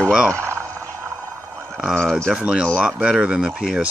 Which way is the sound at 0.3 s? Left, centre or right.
Right.